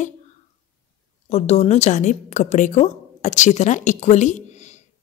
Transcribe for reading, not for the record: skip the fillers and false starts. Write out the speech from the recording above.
और दोनों जानिब कपड़े को अच्छी तरह इक्वली।